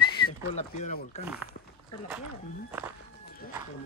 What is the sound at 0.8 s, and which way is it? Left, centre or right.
Speech, centre.